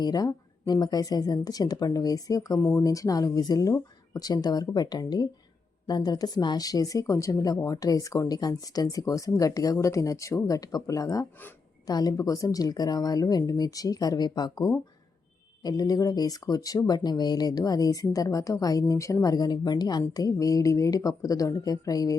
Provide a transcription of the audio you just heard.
నిమ్మకాయ సైజ్ అంతా చింతపండు వేసి ఒక 3 నుంచి 4 విజిల్లు వచ్చేంత వరకు పెట్టండి. దాని తర్వాత స్మాష్ చేసి కొంచెం ఇలా వాటర్ వేసుకోండి కన్సిస్టెన్సీ కోసం. గట్టిగా కూడా తినచ్చు, గట్టి పప్పులాగా. తాలింపు కోసం జీలకర్ర ఆవాలు, ఎండుమిర్చి, కరివేపాకు, వెల్లుల్లి కూడా వేసుకోవచ్చు, బట్ నేను వేయలేదు. అది వేసిన తర్వాత ఒక 5 నిమిషాలు మరగనివ్వండి, అంతే. వేడి వేడి పప్పుతో దొండకాయ ఫ్రై.